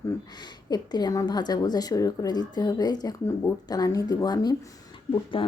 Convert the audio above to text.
ইফতারি আমার ভাজা বোঝা শুরু করে দিতে হবে। এখন বুট তালানি দিব আমি। বুটটা।